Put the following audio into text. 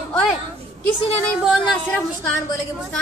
ओए, किसी ने नहीं बोलना, सिर्फ मुस्कान बोलेगी। मुस्कान।